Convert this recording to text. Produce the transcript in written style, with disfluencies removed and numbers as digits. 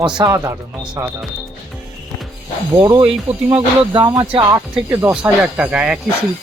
অসাধারণ অসাধারণ। বড় এই প্রতিমাগুলোর দাম আছে 8 থেকে 10 হাজার টাকা, একই শিল্প।